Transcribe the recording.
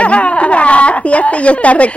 Gracias, ella está.